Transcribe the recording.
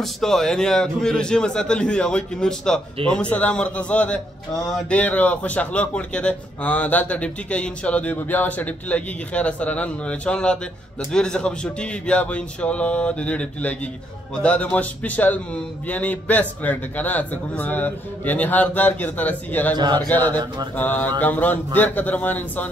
شته، یعنی کومې روژې مې ساتلې دي هغوی کې نور شته. او موږ سره دا مرتضی دی، ډېر خوش اخلاق وړکی دی، دلته ډیپټي کوي. انشاءالله دوی به بیا ورشه ډیپټي لګېږي. خیر سره نن چان راته د دوې ورځې خو به چوټي وي، بیا به انشاءالله د دوی ډیپټي لګېږي. او دا د ما سپیشل یعنی بیسټ فرینډ که نه، څه کوم یعنی هر در کې ورته رسېږي، هغه مې ملګری دی. کامران ډېر قدرمن انسان.